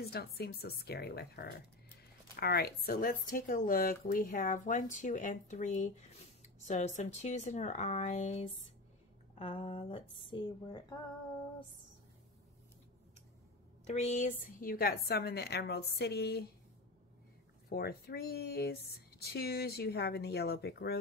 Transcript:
Don't seem so scary with her. All right, so let's take a look. We have 1, 2, and 3. So some twos in her eyes. Let's see where else. Threes, you've got some in the Emerald City. 4 threes. Twos you have in the Yellow Brick Road.